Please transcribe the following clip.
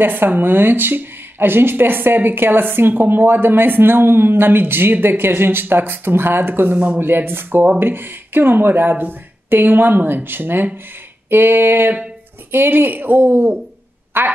Dessa amante. A gente percebe que ela se incomoda, mas não na medida que a gente está acostumado quando uma mulher descobre que o namorado tem um amante, né?